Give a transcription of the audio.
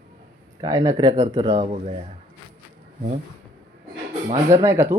काय नखऱ्या करतो राव बघा. हं? मांजर नाही का तू?